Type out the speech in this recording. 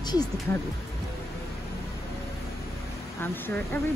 Jeez, the Krabby. I'm sure everybody.